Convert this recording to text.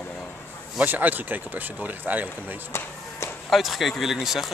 Was je uitgekeken op FC Dordrecht eigenlijk een beetje? Uitgekeken wil ik niet zeggen.